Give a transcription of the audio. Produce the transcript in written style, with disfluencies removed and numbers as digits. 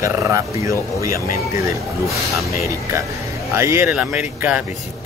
Rápido, obviamente, del Club América. Ayer el América visitó.